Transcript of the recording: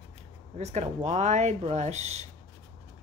I just got a wide brush.